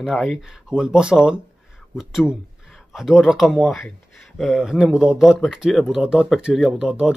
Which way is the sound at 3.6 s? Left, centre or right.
Centre.